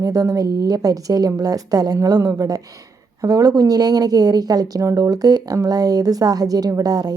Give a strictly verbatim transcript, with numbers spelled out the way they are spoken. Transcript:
ഇതൊന്നും വലിയ പരിചയമില്ല നമ്മളെ സ്ഥലങ്ങളൊന്നും ഇവിടെ. അപ്പോൾ അവൾ കുഞ്ഞിലേ ഇങ്ങനെ കയറി കളിക്കണോണ്ട് ഓൾക്ക് നമ്മളെ ഏത് സാഹചര്യം ഇവിടെ അറിയാം.